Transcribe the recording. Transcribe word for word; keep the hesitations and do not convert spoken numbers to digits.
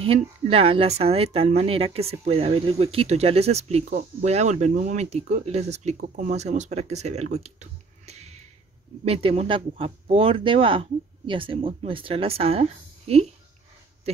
Dejen la lazada de tal manera que se pueda ver el huequito. Ya les explico, voy a volverme un momentico y les explico cómo hacemos para que se vea el huequito. Metemos la aguja por debajo y hacemos nuestra lazada y